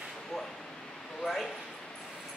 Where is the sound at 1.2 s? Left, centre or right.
Centre.